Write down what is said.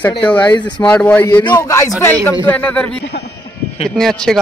सकते हो guys, smart boy ये भी। Hello guys, welcome to another video. कितने अच्छे।